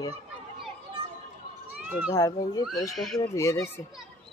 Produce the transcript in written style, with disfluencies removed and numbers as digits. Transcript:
তো ধার ভেঙে পরিষ্কার করে ধুয়ে দিচ্ছে।